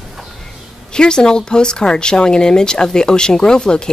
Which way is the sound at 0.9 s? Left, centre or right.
Centre.